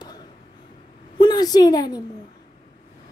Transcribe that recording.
We're not saying that anymore.